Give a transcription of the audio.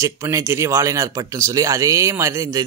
Check பண்ணி தெரியும் வாழைநார் பட்டுன்னு சொல்லி. அதே மாதிரி இந்த.